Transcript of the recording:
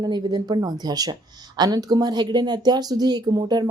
નિવેદન પણ નોંધ્યા છે. અનંતકુમાર હેગડેને અત્યાર સુધી એક મોટર